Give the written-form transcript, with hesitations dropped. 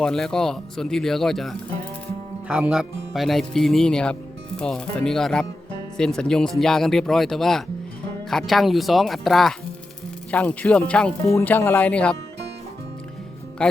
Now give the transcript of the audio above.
ก่อนแล้วก็ส่วนที่เหลือก็จะ ทำครับภายในปีนี้เนี่ยครับ ก็ตอนนี้ก็รับเซ็นสัญญากันเรียบร้อย แต่ว่า ขาดช่างอยู่2อัตรา ช่างเชื่อมช่างปูนช่างอะไรนี่ครับ